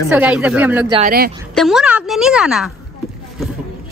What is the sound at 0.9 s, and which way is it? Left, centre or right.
Speech, right.